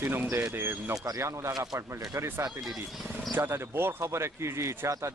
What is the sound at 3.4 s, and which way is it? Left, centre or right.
Speech, right.